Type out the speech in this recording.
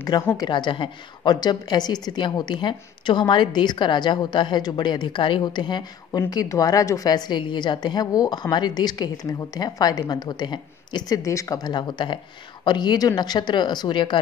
ग्रहों के राजा हैं। और जब ऐसी स्थितियां होती हैं, जो हमारे देश का राजा होता है, जो बड़े अधिकारी होते हैं, उनके द्वारा जो फैसले लिए जाते हैं वो हमारे देश के हित में होते हैं, फ़ायदेमंद होते हैं, इससे देश का भला होता है। और ये जो नक्षत्र सूर्य का